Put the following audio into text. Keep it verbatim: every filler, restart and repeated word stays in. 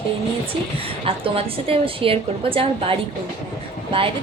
খেয়ে নিয়েছি। আর তোমাদের সাথে আবার শেয়ার করবো যে আমার বাড়ি কোনটা। বাইরে।